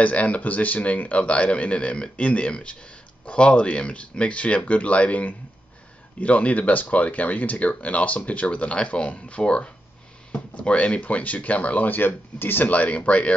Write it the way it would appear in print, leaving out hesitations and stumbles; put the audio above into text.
And the positioning of the item in the image. Quality image. Make sure you have good lighting. You don't need the best quality camera. You can take an awesome picture with an iPhone 4 or any point and shoot camera, as long as you have decent lighting and bright.